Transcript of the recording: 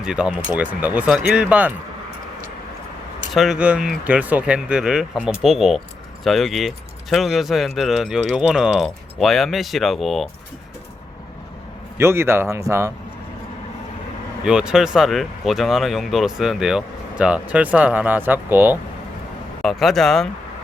지도 한번 보겠습니다. 우선 일반 철근 결속 핸들을 한번 보고, 자, 여기 철근 결속 핸들은 요거는 와이어 메쉬라고 여기다가 항상 요 철사를 고정하는 용도로 쓰는데요. 자, 철사 하나 잡고 가장